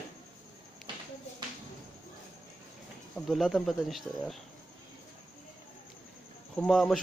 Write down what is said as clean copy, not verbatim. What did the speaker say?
عبدالله ته هم پته نشته یار. خو ما.